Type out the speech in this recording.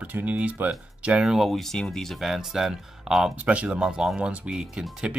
Opportunities, but generally what we've seen with these events then, especially the month-long ones, we can typically